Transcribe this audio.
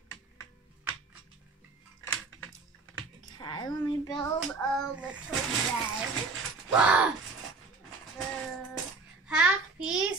Okay, let me build a little bed. Hack piece.